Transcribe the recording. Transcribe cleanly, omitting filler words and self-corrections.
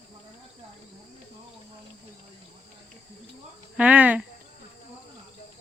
হ্যাঁ।